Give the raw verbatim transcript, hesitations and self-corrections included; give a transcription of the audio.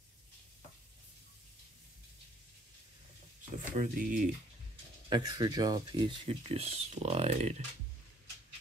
So for the extra jaw piece, you just slide.